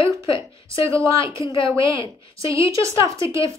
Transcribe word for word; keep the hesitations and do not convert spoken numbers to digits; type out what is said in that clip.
Open so the light can go in. So you just have to give